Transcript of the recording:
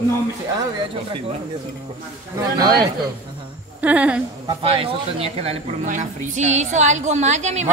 Sí, ah, había hecho otra cosa. No, no esto. Papá, eso tenía que darle por lo menos una frita. Si hizo algo más, ya me